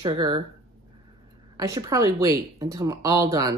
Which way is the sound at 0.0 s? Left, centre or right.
Centre.